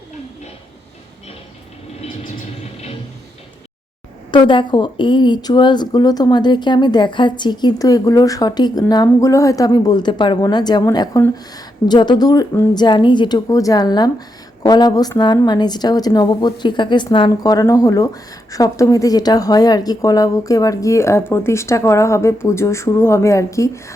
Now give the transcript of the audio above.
তো দেখো, এই রিচুয়ালসগুলো তোমাদেরকে আমি দেখাচ্ছি, কিন্তু এগুলোর সঠিক নামগুলো হয়তো আমি বলতে পারবো না। যেমন এখন যতদূর জানি, যেটুকু জানলাম, কলাব স্নান মানে যেটা হচ্ছে নবপত্রিকাকে স্নান করানো হলো সপ্তমীতে, যেটা হয় আর কি, কলাবকে এবার গিয়ে প্রতিষ্ঠা করা হবে, পুজো শুরু হবে আর কি।